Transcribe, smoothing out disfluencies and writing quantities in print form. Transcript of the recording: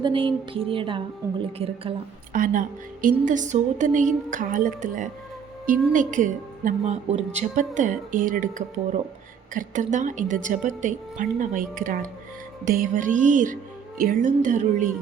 சோதனையின் பீரியடாக உங்களுக்கு இருக்கலாம். ஆனால் இந்த சோதனையின் காலத்தில் இன்னைக்கு நம்ம ஒரு ஜெபத்தை ஏறெடுக்க போகிறோம். கர்த்தர் தான் இந்த ஜெபத்தை பண்ண வைக்கிறார். தேவரீர் எழுந்தருளி.